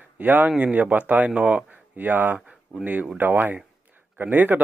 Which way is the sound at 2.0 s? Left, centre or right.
Right.